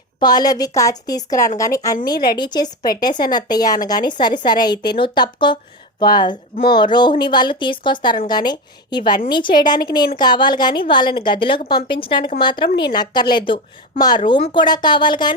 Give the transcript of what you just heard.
పాలు అవి కాచి తీసుకురాను కానీ అన్నీ రెడీ చేసి పెట్టేశాను అత్తయ్య అనగాని, సరే సరే అయితే నువ్వు తప్పుకో, రోహిణి వాళ్ళు తీసుకొస్తారని కానీ ఇవన్నీ చేయడానికి నేను కావాలి కానీ వాళ్ళని గదిలోకి పంపించడానికి మాత్రం నేను అక్కర్లేదు, మా రూమ్ కూడా కావాలి కానీ.